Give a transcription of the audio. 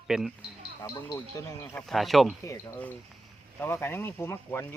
เป็น ครับเบิ่งดูอีกตัวหนึงนะครับ ถ้าชม โอเคก็เออแต่ว่าก็ยังมีผู้มากวนอยู่